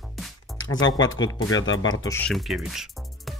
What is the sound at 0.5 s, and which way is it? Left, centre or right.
Speech, left.